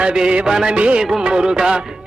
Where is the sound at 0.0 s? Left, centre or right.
Right.